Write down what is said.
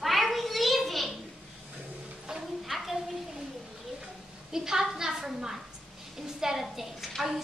Why are we leaving? Did we pack everything we need? We packed enough for months instead of days. Are you